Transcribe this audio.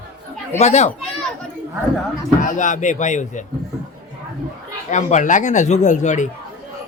ઊભા થાવ. આ જો આ બે ભાઈઓ છે, એમ પણ લાગે ને જુગલ જોડી.